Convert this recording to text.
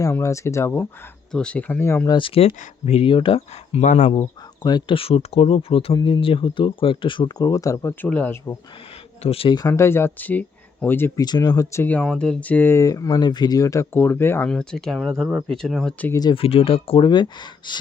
আমরা আজকে যাব। তো সেখানেই আমরা আজকে ভিডিওটা বানাবো, কয়েকটা শ্যুট করব। প্রথম দিন যেহেতু কয়েকটা শ্যুট করব, তারপর চলে আসব। তো সেইখানটায় যাচ্ছি। ওই যে পিছনে হচ্ছে কি আমাদের যে মানে ভিডিওটা করবে, আমি হচ্ছে ক্যামেরা ধরবো, আর পিছনে হচ্ছে কি যে ভিডিওটা করবে।